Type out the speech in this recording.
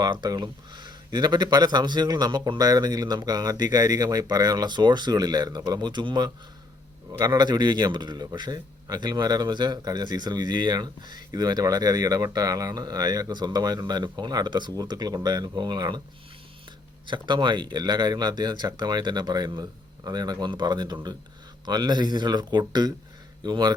വാർത്തകളും ഇതിനെപ്പറ്റി പല സംശയങ്ങളും നമുക്കുണ്ടായിരുന്നെങ്കിലും നമുക്ക് ആധികാരികമായി പറയാനുള്ള സോഴ്സുകളില്ലായിരുന്നു. അപ്പോൾ നമുക്ക് ചുമ്മാ കണ്ണടച്ച് വെടിവെക്കാൻ പറ്റില്ലല്ലോ. പക്ഷേ അഖിൽ മാരാരെന്ന് വെച്ചാൽ കഴിഞ്ഞ സീസൺ വിജയിയാണ്. ഇതുമായിട്ട് വളരെയധികം ഇടപെട്ട ആളാണ്. അയാൾക്ക് സ്വന്തമായിട്ടുള്ള അനുഭവങ്ങൾ, അടുത്ത സുഹൃത്തുക്കൾക്കുണ്ടായ അനുഭവങ്ങളാണ്. ശക്തമായി എല്ലാ കാര്യങ്ങളും അദ്ദേഹം ശക്തമായി തന്നെ പറയുന്നത്. അത് കണക്ക് വന്ന് പറഞ്ഞിട്ടുണ്ട്. നല്ല രീതിയിലുള്ള കൊട്ട് ഇവന്മാർക്ക്.